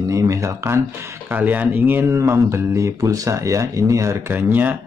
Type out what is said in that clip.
Ini misalkan kalian ingin membeli pulsa ya, ini harganya.